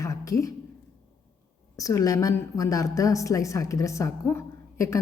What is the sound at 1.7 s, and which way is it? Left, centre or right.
A woman's voice, centre.